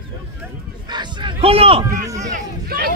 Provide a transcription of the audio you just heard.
Connor!